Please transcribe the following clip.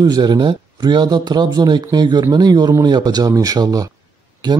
Üzerine rüyada Trabzon ekmeği görmenin yorumunu yapacağım inşallah.